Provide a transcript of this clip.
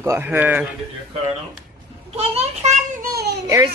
Got her. Your car now?